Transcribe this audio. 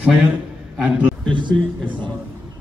Fire and SR.